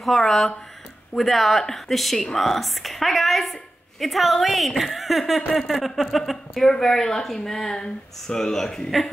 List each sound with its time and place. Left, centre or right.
0.0 s a woman's voice: centre